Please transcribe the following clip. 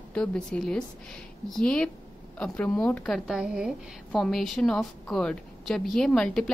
Lactobacillus ये promote करता है formation of curd. जब ये मल्टीप्लाई